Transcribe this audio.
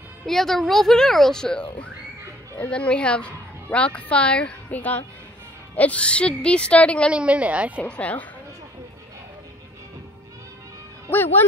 We have the Rolf and Errol show. And then we have Rockafire. We got... It should be starting any minute, I think, now. Wait, one.